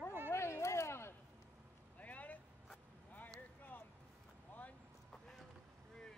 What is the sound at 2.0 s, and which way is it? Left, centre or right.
Vehicle, centre.